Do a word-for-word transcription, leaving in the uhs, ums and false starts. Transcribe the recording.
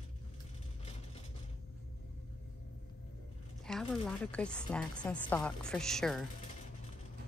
They have a lot of good snacks in stock for sure.